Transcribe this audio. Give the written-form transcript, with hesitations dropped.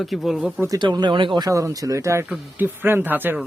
কি বলবো, প্রতিটা ওড়না অনেক অসাধারণ ছিল। এটা একটু ডিফারেন্ট ধাঁচের।